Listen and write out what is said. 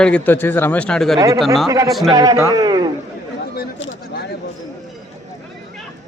గిత్త వచ్చేసి రమేష్ నాయుడు గారి గిత్త అన్న, కృష్ణ గిత్త.